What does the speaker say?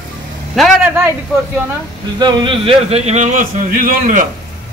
Ne kadar dayı bir porsiyonu? Bizde ucuz derse inanmazsınız. 110 lira.